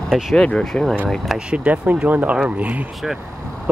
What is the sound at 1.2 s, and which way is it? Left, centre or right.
Speech, centre.